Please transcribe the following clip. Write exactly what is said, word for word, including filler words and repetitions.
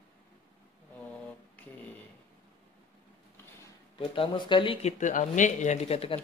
Okey. Pertama sekali kita ambil yang dikatakan.